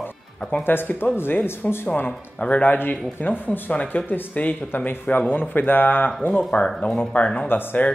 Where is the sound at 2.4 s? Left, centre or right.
Left.